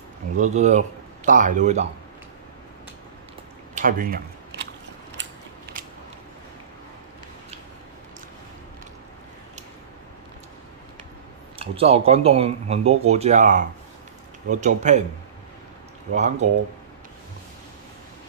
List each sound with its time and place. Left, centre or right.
0.4 s speech: right
3.7 s camera: right
11.5 s speech: centre
16.1 s speech: right